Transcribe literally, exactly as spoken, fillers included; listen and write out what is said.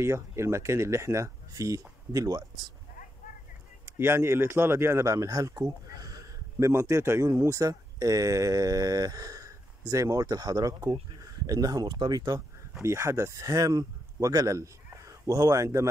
المكان اللي إحنا فيه دلوقتي. يعني الإطلالة دي أنا بعملها لكم من منطقة عيون موسى، آه زي ما قلت لحضراتكم إنها مرتبطة بحدث هام وجلل، وهو عندما.